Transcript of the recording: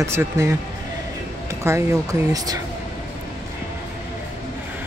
Цветные. Такая елка есть.